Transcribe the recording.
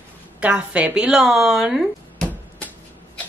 Café Pilón.